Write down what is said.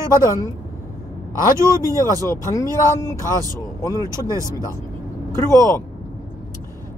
받은 아주 미녀 가수 박미란 가수 오늘 출연했습니다. 그리고